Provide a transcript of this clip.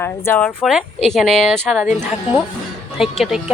যাওয়ার পরে এখানে সারাদিন থাকবো, থাইকা টাইকা।